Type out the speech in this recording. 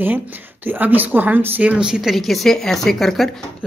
हैं। तो अब इसको हम सेम उसी तरीके से ऐसे कर कर।